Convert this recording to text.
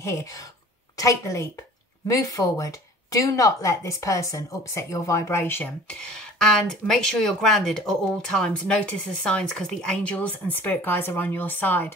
Here. Take the leap. Move forward. Do not let this person upset your vibration. And make sure you're grounded at all times. Notice the signs, because the angels and spirit guides are on your side.